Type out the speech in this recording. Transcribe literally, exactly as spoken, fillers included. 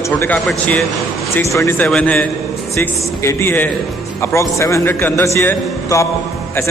छोटे कारपेट चाहिए, six twenty seven है, सिक्स एटी है, approx seven hundred के अंदर चाहिए तो आप।